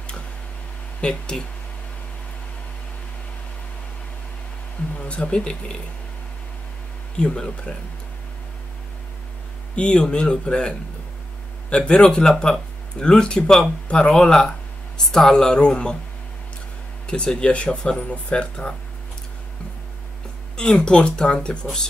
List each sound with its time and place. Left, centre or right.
1.0 s speech: left
4.9 s speech: left
7.2 s speech: centre
9.8 s speech: centre
11.7 s speech: left
17.0 s speech: centre
20.5 s speech: centre